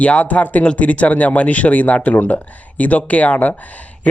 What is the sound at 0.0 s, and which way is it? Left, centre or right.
Speech, left.